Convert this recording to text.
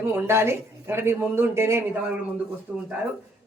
ఉండాలి. ఎందుకంటే మీరు ముందు ఉంటేనే మిగతా వాళ్ళు కూడా ముందుకు వస్తూ ఉంటారు.